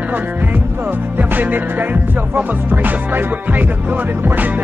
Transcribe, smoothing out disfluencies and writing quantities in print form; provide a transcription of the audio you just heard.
Comes anger, definite danger from a stranger, stay with paint, a gun, and one in the